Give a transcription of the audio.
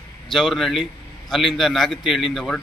ಜವರ್ನಹಳ್ಳಿ, ಅಲ್ಲಿಂದ ನಾಗತಿಹಳ್ಳಿಯಿಂದ ಹೊರಟು.